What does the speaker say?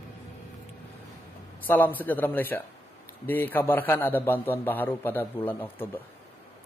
Salam sejahtera Malaysia. Dikabarkan ada bantuan baharu pada bulan Oktober.